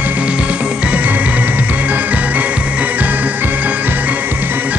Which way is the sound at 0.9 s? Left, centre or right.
Right.